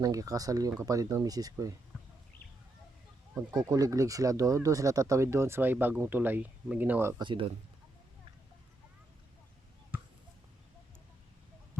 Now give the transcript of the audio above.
Nang ikasal yung kapatid ng misis ko eh. Magkukuliglig sila doon. Doon sila tatawid doon sa may bagong tulay. May ginawa kasi doon.